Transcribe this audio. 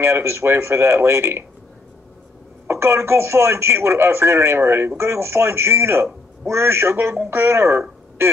Out of his way for that lady. I gotta go find Gina. I forget her name already. I gotta go find Gina. Where is she? I gotta go get her. Dude.